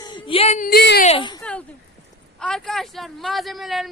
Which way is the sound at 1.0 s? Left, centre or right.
Centre.